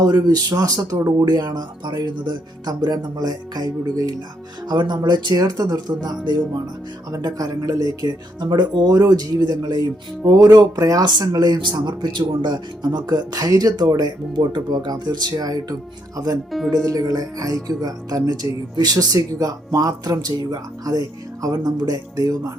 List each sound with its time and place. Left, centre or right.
0.0 s speech: right
4.7 s speech: right
11.0 s speech: right
14.3 s speech: right
16.5 s speech: centre
16.7 s speech: right